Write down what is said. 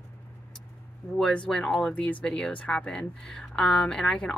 Was when all of these videos happened. And I can